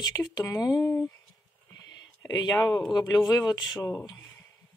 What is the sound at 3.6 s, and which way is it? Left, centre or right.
Speech, left.